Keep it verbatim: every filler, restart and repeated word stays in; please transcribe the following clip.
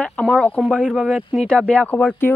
আমাৰ অসমবাসীৰ বাবে তিনিটা বেয়া খবৰ। কিয়?